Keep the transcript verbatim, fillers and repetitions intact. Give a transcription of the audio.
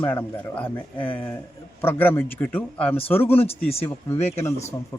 Madam గారు, ఆమె programme executive, ఆమె సొరుగు నుంచి తీసి ఒక వివేకానంద స్వామి ఫోటో.